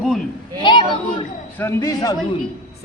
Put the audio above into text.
बघून, संधी साधून.